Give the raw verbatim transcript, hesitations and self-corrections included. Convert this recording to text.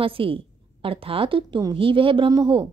अर्थात तुम ही वह ब्रह्म हो।